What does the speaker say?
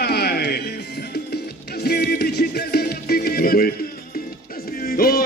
Oi.